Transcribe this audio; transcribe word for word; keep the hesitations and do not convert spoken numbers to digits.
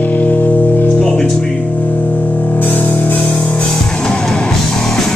It's called Between.